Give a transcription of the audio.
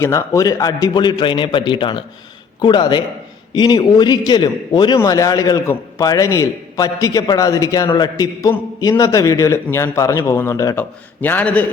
ഒരു അടിപൊളി ട്രെയിനെ പറ്റിയിട്ടാണ്. കൂടാതെ ഇനി ഒരിക്കലും ഒരു മലയാളികൾക്കും പഴനിയിൽ പറ്റിക്കപ്പെടാതിരിക്കാനുള്ള ടിപ്പും ഇന്നത്തെ വീഡിയോയിൽ ഞാൻ പറഞ്ഞു പോകുന്നുണ്ട് കേട്ടോ. ഞാനിത്